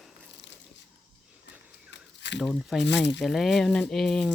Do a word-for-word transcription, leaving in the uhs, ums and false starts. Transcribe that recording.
โดนไฟไหม้ไปแล้วนั่นเอง